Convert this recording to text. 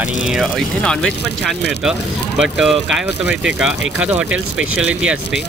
आणि इथे नॉनव्हेज पण छान मिळतं, बट काय होतं माहिती आहे का, एखादं हॉटेल स्पेशालिटी असते.